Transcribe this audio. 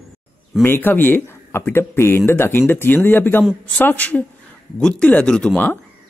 මේ කවියේ අපිට පේන්න දකින්න තියෙන දේ අපි ගමු සාක්ෂිය. ගුත්තිල ඇදුරුතුමා.